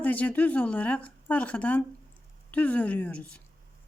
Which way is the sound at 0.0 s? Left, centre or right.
Centre.